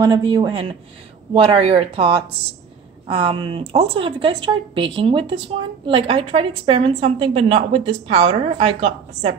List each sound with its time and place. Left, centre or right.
0.0 s a woman's voice: centre